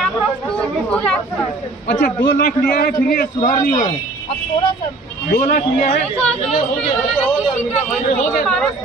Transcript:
2 लाख। अच्छा, 2 लाख लिया है, फिर ये सुधार नहीं हुआ है। अब थोड़ा सा। 2 लाख लिया है।